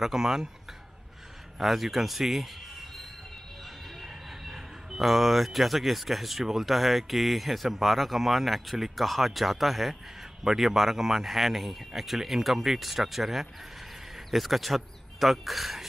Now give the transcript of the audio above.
Kaman, as you can see, जैसा कि इसका हिस्ट्री बोलता है कि इसे 12 कमान एक्चुअली कहा जाता है, बट ये 12 कमान है नहीं, actually incomplete structure है। इसका छत तक।